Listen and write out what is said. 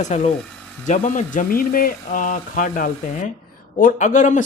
लो, जब हम ज़मीन में खाद डालते हैं और अगर हम